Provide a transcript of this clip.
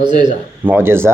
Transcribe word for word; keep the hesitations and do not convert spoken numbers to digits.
মজেজা। মজেজা।